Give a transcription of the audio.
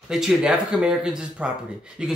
They treated African Americans as property. You can